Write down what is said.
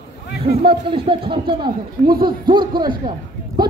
Xizmat qilishda charchamasin. O'zi zo'r kurashgan.